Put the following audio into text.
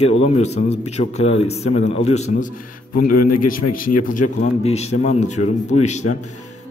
Olamıyorsanız, birçok kararı istemeden alıyorsanız bunun önüne geçmek için yapılacak olan bir işlemi anlatıyorum. Bu işlem